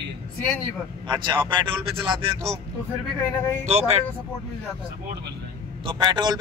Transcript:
CNG पर। अच्छा, और पेट्रोल पे चलाते हैं तो फिर भी कहीं ना कहीं गाड़ी को सपोर्ट मिल जाता है। सपोर्ट मिल रहा है। तो पेट्रोल।